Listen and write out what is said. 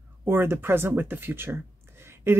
or the present with the future. It